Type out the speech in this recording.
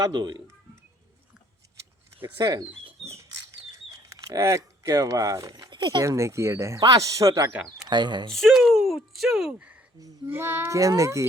দই দেখছেন, একেবারে। কেমনে কি এটা? 500 টাকা। High high. চু চু। কেমনে কি?